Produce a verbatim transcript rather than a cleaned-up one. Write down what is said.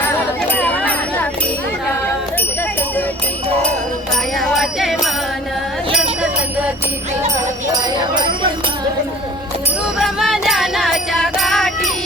संत संगतीत काया वाचे मन, संत संगतीत काया वाचे मन. गुरु ब्रह्मज्ञानाच्या गाठी.